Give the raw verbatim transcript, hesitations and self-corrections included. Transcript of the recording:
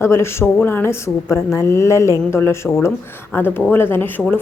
അതുപോലെ ഷോളാണ് സൂപ്പർ, നല്ല ലെങ്തുള്ള ഷോളും അതുപോലെ തന്നെ ഷോള്.